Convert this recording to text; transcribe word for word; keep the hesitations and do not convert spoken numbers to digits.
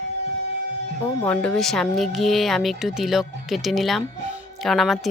ও মণ্ডপের সামনে গিয়ে আমি একটু তিলক কেটে নিলাম, কারণ আমার।